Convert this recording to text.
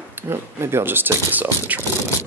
Well, maybe I'll just take this off the tripod.